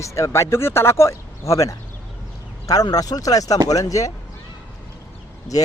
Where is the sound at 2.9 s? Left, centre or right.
Left.